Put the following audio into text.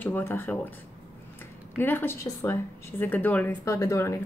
התשובות האחרות. נלך ל-16, שזה גדול, מספר גדול, אני.